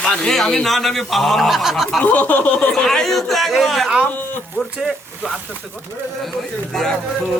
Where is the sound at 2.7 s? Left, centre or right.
Centre.